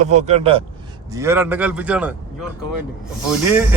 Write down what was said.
പോക്കണ്ട. ജിയോ രണ്ടും കൽപ്പിച്ചാണ്. പുലി.